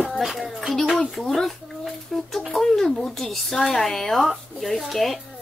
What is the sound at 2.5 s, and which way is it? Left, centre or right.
Speech, centre.